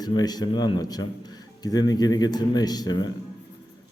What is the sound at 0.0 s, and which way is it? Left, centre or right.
A man's voice, centre.